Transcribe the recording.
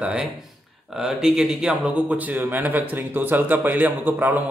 है। ठीक है, हम लोग को कुछ मैन्युफैक्चरिंग 2 साल का पहले हम लोग को प्रॉब्लम।